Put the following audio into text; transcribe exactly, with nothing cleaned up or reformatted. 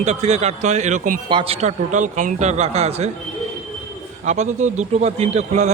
Counter থেকে কাটতে হয়। এরকম পাঁচটা টোটাল কাউন্টার রাখা আছে। আপাতত দুটো বা তিনটে খোলা।